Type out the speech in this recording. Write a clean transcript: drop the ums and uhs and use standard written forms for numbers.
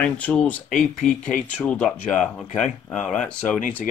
Tools apktool.jar. Okay, all right, so we need to